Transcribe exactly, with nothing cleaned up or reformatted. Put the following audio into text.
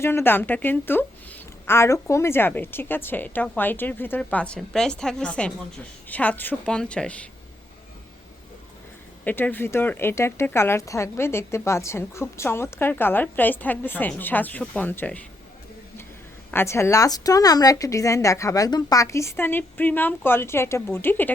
জন্য দামটা কিন্তু আরও কমে যাবে, ঠিক আছে? এটা হোয়াইটের ভিতরে পাচ্ছেন, প্রাইস থাকবে সেম সাতশো পঞ্চাশ। এটার ভিতর এটা একটা কালার থাকবে, দেখতে পাচ্ছেন খুব চমৎকার কালার, প্রাইস থাকবে সেম সাতশো পঞ্চাশ। আচ্ছা, লাস্ট অন আমরা একটা ডিজাইন দেখাবো, একদম পাকিস্তানি প্রিমিয়াম কোয়ালিটির একটা বুটিক। এটা।